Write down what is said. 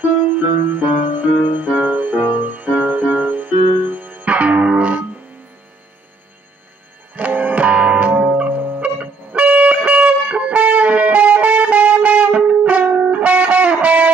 (no speech)